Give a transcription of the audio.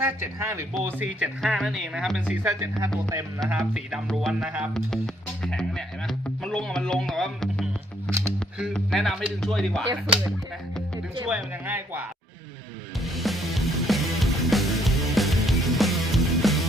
Z75 หรือ Bo C75 นั่นเองนะครับ เป็น CZ75 ตัวเต็มนะครับ สีดำล้วนนะครับต้องแข็งเนี่ยเห็นไหมมันลงอะมันลงแต่ว่า คือแนะนำให้ดึงช่วยดีกว่า อย่าฝืน นะดึงช่วยมันจะง่ายกว่า